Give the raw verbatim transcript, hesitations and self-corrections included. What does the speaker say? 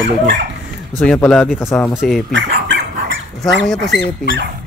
Niya. Gusto niya palagi kasama si Epi. Kasama niya to si Epi.